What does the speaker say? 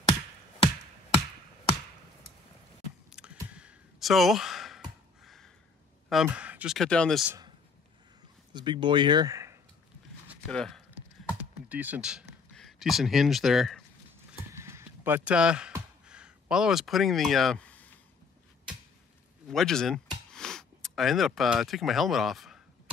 So, just cut down this big boy here. Got a decent hinge there. But while I was putting the wedges in, I ended up taking my helmet off.